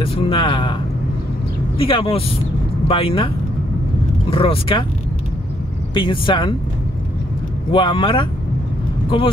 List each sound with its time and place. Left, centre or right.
0.0 s speech: left
1.8 s speech: left
4.3 s speech: left
5.9 s speech: centre
7.7 s speech: centre